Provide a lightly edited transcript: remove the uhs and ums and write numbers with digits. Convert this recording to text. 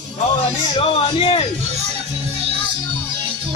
Vamos, Daniel, vamos, Daniel.